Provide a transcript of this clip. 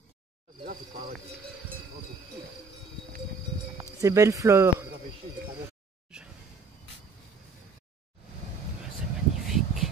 Ces belles fleurs. C'est magnifique.